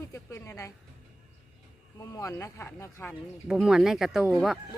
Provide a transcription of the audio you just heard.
จะเป็นอะไร บ่ม่วนนะคะนะคันนี่ บ่ม่วนในกระโตบ่